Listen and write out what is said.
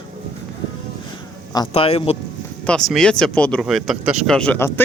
А та йому та сміється подруга і так теж каже, а ти.